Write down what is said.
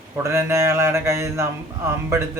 ഉടനെ തന്നെ അയാൾ അയാളുടെ കയ്യിൽ നിന്ന് അമ്പെടുത്ത്.